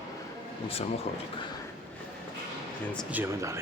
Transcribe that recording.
Mój samochodzik. Więc idziemy dalej.